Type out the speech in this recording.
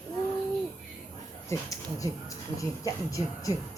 Jeng, jeng, jeng, jeng, jeng, jeng.